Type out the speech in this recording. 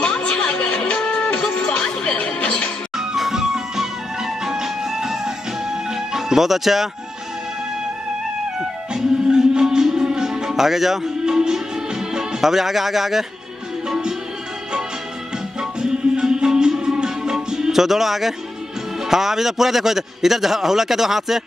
बहुत अच्छा, आगे जाओ, अब आगे आगे आगे, चलो दौड़ो आगे। हाँ अब इधर पूरा देखो, इधर इधर हौला क्या दो हाथ से।